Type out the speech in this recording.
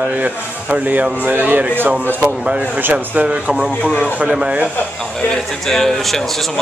Hörlén, Eriksson, Spångberg. Hur känns det? Kommer de få följa med er? Ja, jag vet inte. Det känns ju som